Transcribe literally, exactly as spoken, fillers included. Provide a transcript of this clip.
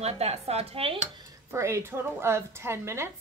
Let that saute for a total of ten minutes.